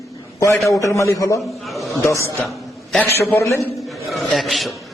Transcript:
কয়টা উটের মালিক হলো? 10টা। 100 পড়লে 100।